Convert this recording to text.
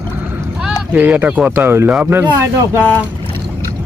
এই একটা কথা হইলো আপনার। নৌকা।